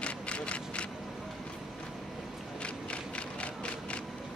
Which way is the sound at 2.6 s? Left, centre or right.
Left.